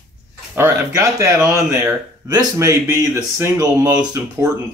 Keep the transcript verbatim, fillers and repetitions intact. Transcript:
All right, I've got that on there. This may be the single most important